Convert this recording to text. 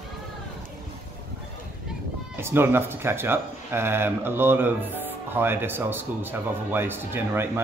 It's not enough to catch up. A lot of higher decile schools have other ways to generate money.